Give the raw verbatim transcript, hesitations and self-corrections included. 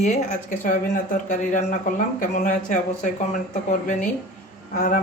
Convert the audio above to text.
দিয়ে আজকে সয়াবিনের তরকারি রান্না করলাম। কেমন হয়েছে অবশ্যই কমেন্ট তো করবেনই। আর।